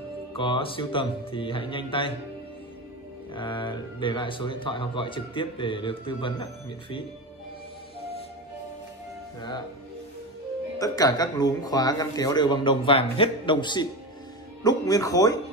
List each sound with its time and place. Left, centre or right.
0.3 s speech: centre
3.3 s speech: centre
10.8 s speech: centre